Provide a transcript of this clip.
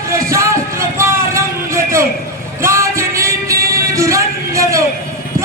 शास्त्र पारंगत, राजनीती धुरंधर.